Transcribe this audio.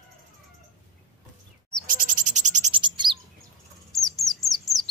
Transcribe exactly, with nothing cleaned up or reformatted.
(no speech)